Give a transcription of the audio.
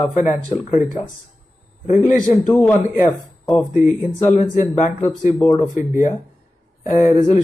Financial creditors. Regulation 21F of the Insolvency and Bankruptcy Board of India, Resolution.